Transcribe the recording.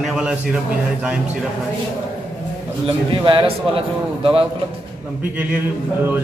वाला सिरप भी है, जाइम सिरप है। लंपी वायरस वाला जो दवा उपलब्ध? लंपी के लिए भी जो।